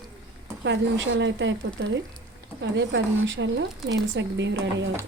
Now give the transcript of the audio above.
10 నిమిషాలు అయితే అయిపోతుంది. 10 నిమిషాల్లో నీళ్ళ సగ్గుబియ్యం రెడీ అవుతుంది.